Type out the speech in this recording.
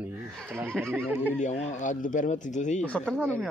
नहीं, चलान करने वो ले आऊँगा आज दोपहर में तो सही। तो 70 साल हो गए।